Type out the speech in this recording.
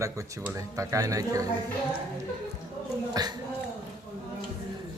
করছি বলে তাকায় না কেউ।